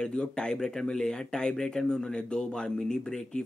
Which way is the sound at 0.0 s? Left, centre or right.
Left.